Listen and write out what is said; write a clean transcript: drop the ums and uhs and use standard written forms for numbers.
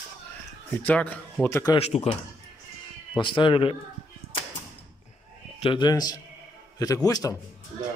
Итак, вот такая штука. Поставили. Теденс. Это гвоздь там? Да.